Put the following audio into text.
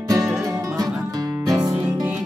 Маған.